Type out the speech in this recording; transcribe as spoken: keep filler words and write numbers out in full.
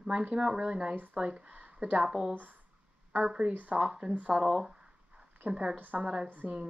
Mine came out really nice. Like, the dapples are pretty soft and subtle compared to some that I've seen.